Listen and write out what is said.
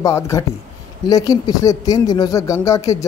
बाद घटी, लेकिन पिछले 3 दिनों से गंगा के।